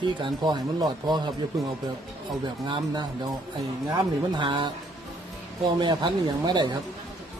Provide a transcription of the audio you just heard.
ที่การเพาะให้มันรอดพอครับอย่าเพิ่งเอาแบบงามนะเดี๋ยวไอ้งามนี่มันหา พ่อแม่พันธุ์อหย่างไม่ได้ครับ